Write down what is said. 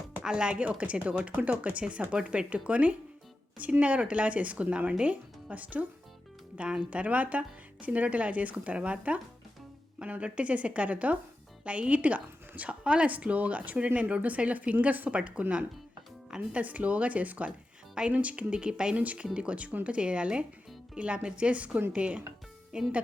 అలాగే ఒక చేతితో కొట్టుకుంటూ ఒక చేతి సపోర్ట్ పెట్టుకొని చిన్నగా రొట్టెలాగా చేసుకుందామండి ఫస్ట్. దాని తర్వాత చిన్న రొట్టెలాగా చేసుకున్న తర్వాత మనం రొట్టె చేసే కర్రతో లైట్గా చాలా స్లోగా, చూడండి నేను రెండు సైడ్ల ఫింగర్స్తో పట్టుకున్నాను, అంత స్లోగా చేసుకోవాలి. పైనుంచి కిందికి పైనుంచి కిందికి వచ్చుకుంటూ చేయాలి. ఇలా మీరు చేసుకుంటే ఎంత